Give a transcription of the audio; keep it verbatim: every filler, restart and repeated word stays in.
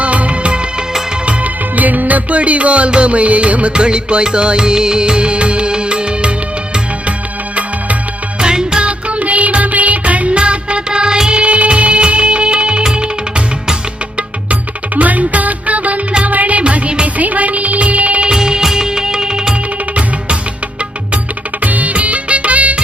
எண்ணப்படி வாழ்வமையை எமக்களிப்பாய் தாயே. கண் காக்கும் தெய்வமே கண்ணாத்த தாயே, மண் காக்க வந்தவளே மகிமை செய்வனியே.